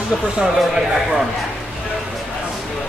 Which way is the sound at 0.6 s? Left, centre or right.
Centre.